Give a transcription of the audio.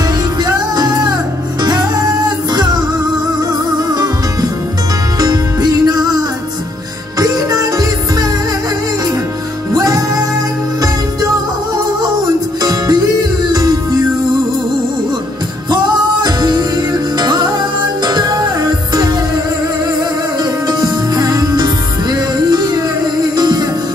Savior has come. Be not dismayed when men don't believe you, for he'll understand and say.